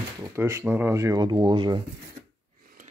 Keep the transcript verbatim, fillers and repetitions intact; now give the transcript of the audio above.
To też na razie odłożę.